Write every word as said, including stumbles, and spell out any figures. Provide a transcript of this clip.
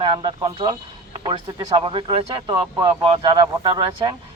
Under control, পরিস্থিতি স্বাভাবিক রয়েছে। তো প- ব- যারা ভোটার রয়েছেন।